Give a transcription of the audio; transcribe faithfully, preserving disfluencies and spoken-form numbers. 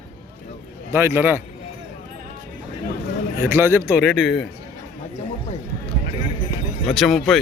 దా ఇట్లా రా. ఎట్లా చెప్తావు రేటు ఇవి? లక్ష ముప్పై.